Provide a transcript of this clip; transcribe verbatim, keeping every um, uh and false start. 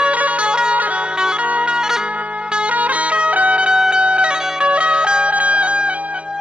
(no speech)